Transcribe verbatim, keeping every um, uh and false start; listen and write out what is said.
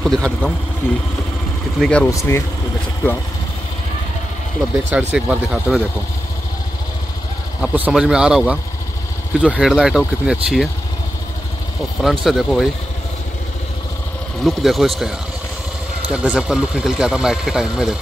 आपको दिखा देता हूँ कि कितनी क्या रोशनी है, ये देख सकते हो आप। थोड़ा बैक साइड से एक बार दिखाते हुए देखो, आपको समझ में आ रहा होगा कि जो हेडलाइट है वो कितनी अच्छी है। और फ्रंट से देखो भाई, लुक देखो इसका यार, क्या गजब का लुक निकल के आता नाइट के टाइम में। देखो।